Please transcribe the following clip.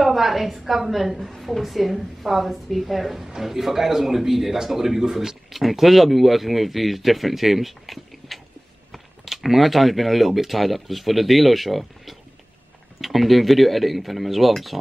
About this government forcing fathers to be parents? If a guy doesn't want to be there, that's not going to be good for this. And because I've been working with these different teams, my time's been a little bit tied up because for the Deelo show, I'm doing video editing for them as well. So